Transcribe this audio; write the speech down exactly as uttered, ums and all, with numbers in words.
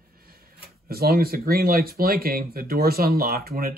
As long as the green light's blinking, the door's unlocked. When it